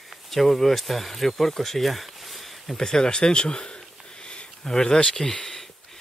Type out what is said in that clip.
Ya volvió hasta Río Porcos y ya empecé el ascenso. La verdad es que